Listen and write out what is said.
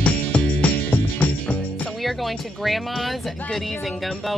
So we are going to Grandma's Goodies and Gumbo.